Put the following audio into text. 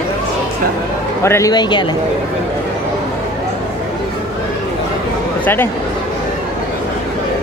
और अली भाई क्या हाल है? सेट है?